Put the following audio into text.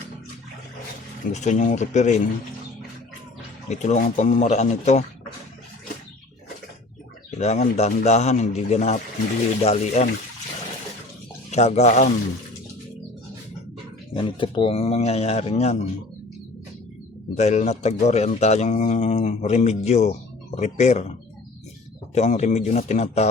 Gusto nyong repairin, ito lang ang pamamaraan nito. Kailangan dahan-dahan, hindi ganap, hindi dalian, tiyagaan. Ganito po ang mangyayari niyan. Dahil natagurian tayong remedyo, repair. Ito ang remedyo na tinatawag.